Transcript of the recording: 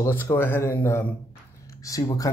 Let's go ahead and see what kind